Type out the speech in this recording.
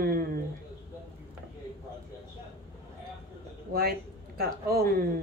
White kaong.